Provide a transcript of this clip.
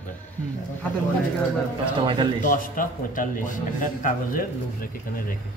হাতের মধ্যে লিখে রাখবে। 10:45। 10:45 একটা কাগজের লোক রেখে এখানে রেখে।